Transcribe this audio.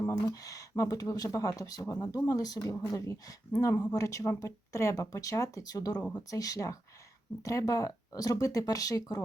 Мабуть, ви вже багато всього надумали собі в голові. Нам говорять, що вам треба почати цю дорогу, цей шлях. Треба зробити перший крок.